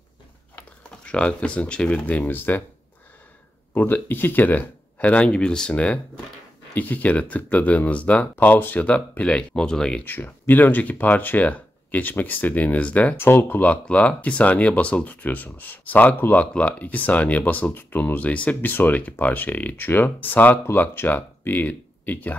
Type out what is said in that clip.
Şu arkasını çevirdiğimizde burada iki kere herhangi birisine iki kere tıkladığınızda pause ya da play moduna geçiyor. Bir önceki parçaya geçmek istediğinizde sol kulakla 2 saniye basılı tutuyorsunuz. Sağ kulakla 2 saniye basılı tuttuğunuzda ise bir sonraki parçaya geçiyor. Sağ kulakça 1, 2.